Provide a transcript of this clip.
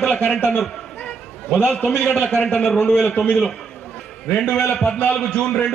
గంటల కరెంట్ అన్నారు. మొదలు 9 గంటల కరెంట్ అన్నారు 2009లో. 2014 జూన్ 2.